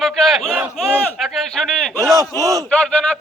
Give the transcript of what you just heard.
লোকে একই শুনি। গোলাপ ফুল। তর্জনা।